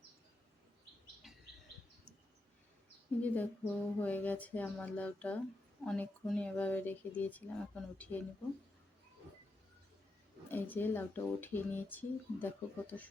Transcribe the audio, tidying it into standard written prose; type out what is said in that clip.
এই যে দেখো হয়ে গেছে আমার লাউটা। অনেকক্ষণই এভাবে রেখে দিয়েছিলাম, এখন উঠিয়ে নিব। এই যে লাউটা উঠিয়ে নিয়েছি, দেখো কত।